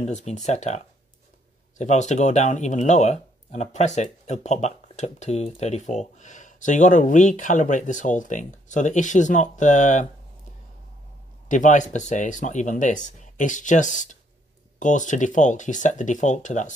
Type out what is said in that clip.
Window's been set at. So if I was to go down even lower and I press it, it'll pop back to 34. So you got to recalibrate this whole thing. So the issue is not the device per se, it's not even this. It's just goes to default. You set the default to that.